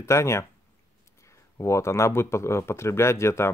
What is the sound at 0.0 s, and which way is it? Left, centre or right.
Speech, left.